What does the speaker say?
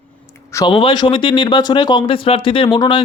সমবায় সমিতির নির্বাচনে কংগ্রেস প্রার্থীদের মনোনয়ন।